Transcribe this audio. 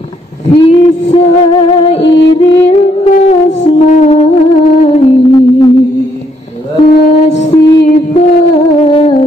Fi sairil asma'i wa sifat.